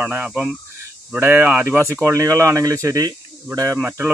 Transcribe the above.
അപ്പം ഇവിടെ ആദിവാസി കോളനികളാണെങ്കിലും ശരി, ഇവിടെ മറ്റുള്ള.